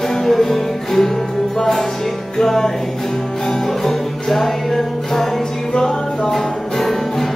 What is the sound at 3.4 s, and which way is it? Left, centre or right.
Music, centre.